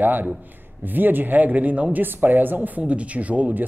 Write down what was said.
Via de regra, ele não despreza um fundo de tijolo de